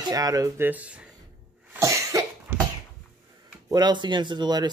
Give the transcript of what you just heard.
Out of this. What else begins with the letter